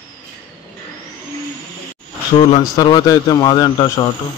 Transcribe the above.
So lunch తర్వాత అయితే మాదే అంట షార్ట్.